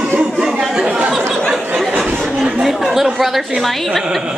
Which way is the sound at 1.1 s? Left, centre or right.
Centre.